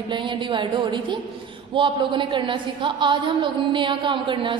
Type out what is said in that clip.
या डिवाइड हो रही थी, वो आप लोगों ने करना सीखा। आज हम लोगों ने नया काम करना।